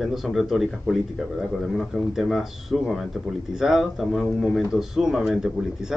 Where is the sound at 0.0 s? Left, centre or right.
Centre.